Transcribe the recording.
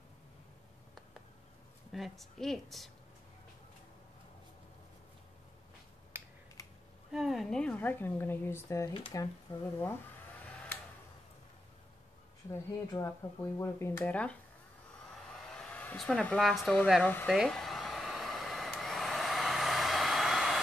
That's it. Now I reckon I'm going to use the heat gun for a little while. The hairdryer probably would have been better. I just want to blast all that off there.